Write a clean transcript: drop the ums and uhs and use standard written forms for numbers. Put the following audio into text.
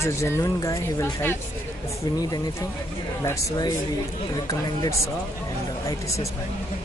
He's a genuine guy, he will help if we need anything. That's why we recommended Saw and ITCS Bank.